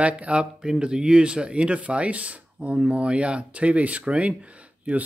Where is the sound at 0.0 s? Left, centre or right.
Right.